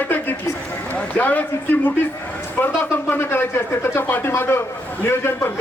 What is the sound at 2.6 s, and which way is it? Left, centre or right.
Speech, left.